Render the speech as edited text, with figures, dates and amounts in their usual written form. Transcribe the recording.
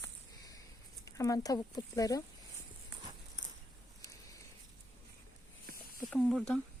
Hemen tavuk butları. Bakın burada.